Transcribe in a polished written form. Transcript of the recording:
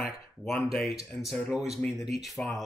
One date, and so it'll always mean that each file